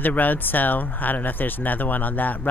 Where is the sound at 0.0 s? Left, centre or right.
Left.